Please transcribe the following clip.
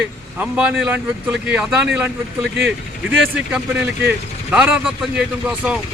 అంబానీ లాంటి వ్యక్తులకి, అదానీ లాంటి వ్యక్తులకి, విదేశీ కంపెనీలకి దారాదత్తం చేయడం కోసం.